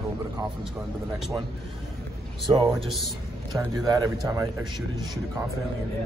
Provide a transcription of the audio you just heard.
A little bit of confidence going into the next one. So I just trying to do that every time I shoot it, just shoot it confidently and